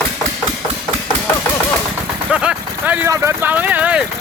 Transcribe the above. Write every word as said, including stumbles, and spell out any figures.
เฮ้ยนี่เราเดินเบาเนี่ยเฮ้ย